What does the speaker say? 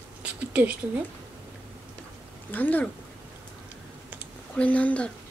作ってる人ね。なんだろうこれ。これなんだろう。